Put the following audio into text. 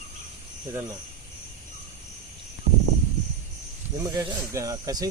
ಇದನ್ನು ನಿಮಗೆ ಕಸಿ.